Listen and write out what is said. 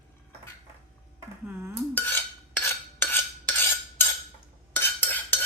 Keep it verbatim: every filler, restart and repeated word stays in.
อื้อหือ